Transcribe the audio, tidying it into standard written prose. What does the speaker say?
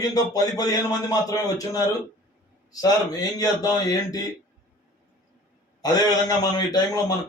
ఇంకా 10-15 మంది మాత్రమే వచ్చున్నారు. సార్ ఏం చేద్దాం ఏంటి? అదేవిధంగా మనం ఈ టైంలో మన